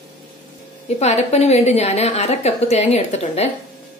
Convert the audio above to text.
ഇപ്പൊ അരപ്പിന് വേണ്ടി ഞാൻ 1/2 കപ്പ് തേങ്ങ എടുത്തിട്ടുണ്ട്.